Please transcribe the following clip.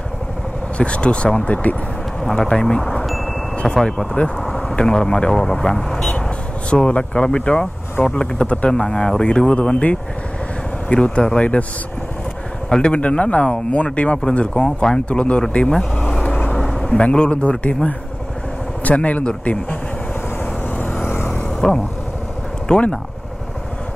6 to 7:30 நல்லா timing. Safari பார்த்துட்டு return வர மாதிரி அவ்வளோதான் பிளான். ஸோ எல்லாம் கிளம்பிட்டோம். டோட்டலாக கிட்டத்தட்ட நாங்கள் ஒரு 20 வண்டி, 26 ரைடர்ஸ். அல்டிமேட்னா நான் 3 டீமாக பிரிஞ்சிருக்கோம். கோயம்புத்தூர்லேருந்து ஒரு டீமு, பெங்களூர்லேருந்து ஒரு டீமு, சென்னையிலேருந்து ஒரு டீம். போகலாமா? டோனி தான்.